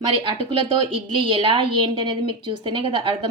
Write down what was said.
మరి అటుకులతో ఇడ్లీ ఎలా ఏంటి అనేది మీకు చూస్తేనే కదా అర్థం.